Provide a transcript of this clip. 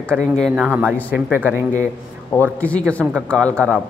करेंगे, ना हमारी सिम पे करेंगे और किसी किस्म का कॉल का।